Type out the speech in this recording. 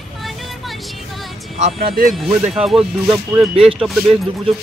আপনাদের ঘুরে দেখাবো দুর্গাপুরের best of the best Durga Puja.